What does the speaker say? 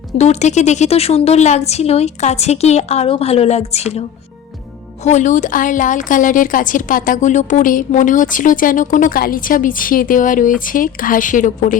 দূর থেকে দেখে তো সুন্দর লাগছিলই, কাছে গিয়ে আরও ভালো লাগছিল। হলুদ আর লাল কালারের গাছের পাতাগুলো পড়ে মনে হচ্ছিল যেন কোনো গালিচা বিছিয়ে দেওয়া রয়েছে ঘাসের ওপরে।